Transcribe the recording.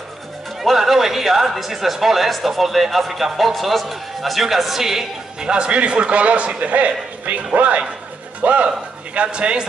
Well, and over here, this is the smallest of all the African vultures. As you can see, he has beautiful colors in the head, pink bright. Well, he can change.